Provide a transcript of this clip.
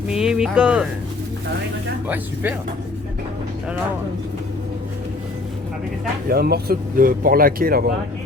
มีเกอร์ Ouais, super. แล้วเรา Il y a un morceau de porc laqué là-bas.